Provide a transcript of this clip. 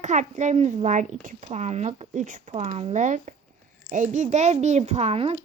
Kartlarımız var. 2 puanlık, 3 puanlık, bir de 1 puanlık.